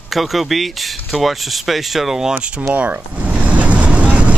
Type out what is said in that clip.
Cocoa Beach to watch the space shuttle launch tomorrow.